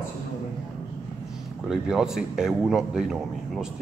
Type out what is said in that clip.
Quello di Pirozzi è uno dei nomi. Lo